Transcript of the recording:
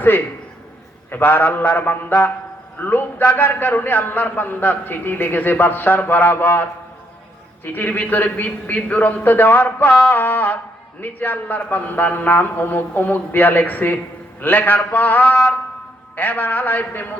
এবার আল্লাহর বান্দা লোভ জাগার কারণে আল্লাহর বান্দা চিঠি লিখেছে বাদশার বরাবর। চিঠির ভিতরে বিবরণ দেওয়ার পর নিচে আল্লাহর বান্দার নাম অমুক অমুক দিয়া লেখছে। লেখার পর এবার আলা ইবনে।